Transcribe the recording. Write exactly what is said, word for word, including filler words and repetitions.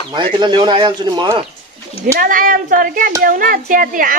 माइतीलाई ल्याउन आइहाल्छु नि म। भिनाज आइहाल्छ अरे क्या ल्याउन त्यहाँ।